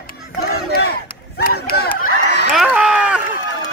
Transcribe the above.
ああ。